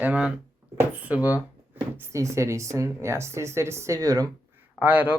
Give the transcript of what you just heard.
Hemen kutusu bu. SteelSeries'in. Ya SteelSeries seviyorum. Aerox.